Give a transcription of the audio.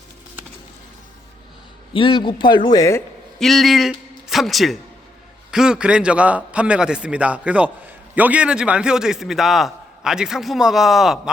198로에 1137 그 그랜저가 판매가 됐습니다. 그래서 여기에는 지금 안 세워져 있습니다. 아직 상품화가.